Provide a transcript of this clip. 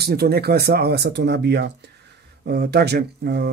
To neklesá, ale sa to nabíja. Takže